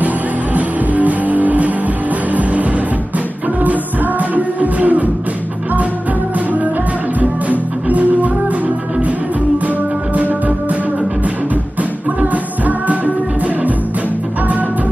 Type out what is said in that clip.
When I saw you, I never would have guessed you were the one you were. When I saw this, I